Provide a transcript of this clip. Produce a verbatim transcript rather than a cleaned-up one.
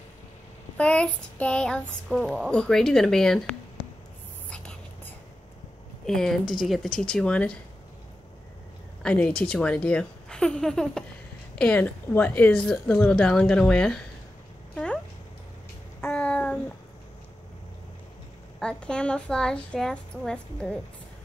First day of school. What grade are you gonna be in? Second. And did you get the teacher you wanted? I know your teacher wanted you. And what is the little darling gonna wear? Huh? Um, a camouflage dress with boots.